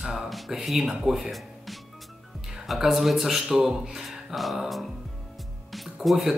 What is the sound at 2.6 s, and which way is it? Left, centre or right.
Speech, centre.